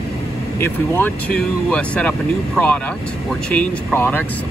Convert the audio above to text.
If we want to set up a new product or change products,